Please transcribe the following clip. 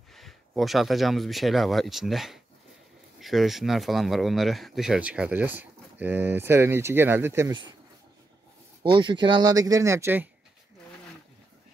Boşaltacağımız bir şeyler var içinde. Şöyle şunlar falan var. Onları dışarı çıkartacağız. Serenin içi genelde temiz. O şu kenarlardakileri ne yapacak?